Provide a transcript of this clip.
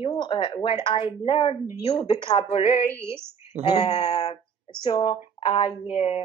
When I learn new vocabularies, so I.